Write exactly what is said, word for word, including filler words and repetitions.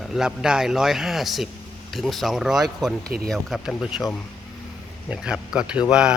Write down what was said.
รับได้ ร้อยห้าสิบ ถึง สองร้อย คนทีเดียวครับท่านผู้ชม นะครับก็ถือว่า